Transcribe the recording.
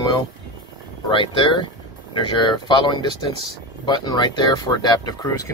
Wheel right there. There's your following distance button right there for adaptive cruise.